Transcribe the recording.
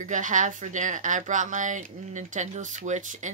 We're gonna have for dinner. I brought my Nintendo Switch.